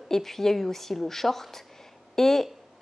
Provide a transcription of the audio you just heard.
Et puis il y a eu aussi le short et